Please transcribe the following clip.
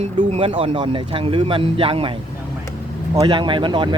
ดูเหมือนอ่อนๆเนี่ยช่างหรือมันยางใหม่ ยางใหม่ อ๋อยางใหม่มันอ่อน